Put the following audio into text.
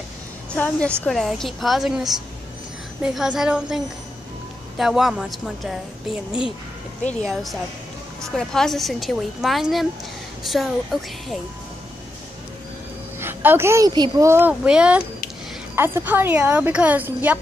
So I'm just gonna keep pausing this because I don't think that Walmart's going to be in the video, so I'm just gonna pause this until we find them. So, okay. Okay, people, we're at the patio because, yep,